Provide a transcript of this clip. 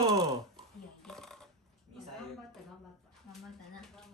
いやいや。頑張った頑張った。頑張ったな。